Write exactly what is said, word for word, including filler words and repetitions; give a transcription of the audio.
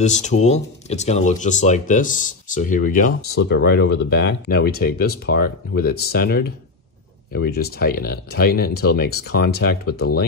This tool, it's gonna look just like this. So here we go. Slip it right over the back. Now we take this part with it centered and we just tighten it. Tighten it until it makes contact with the link.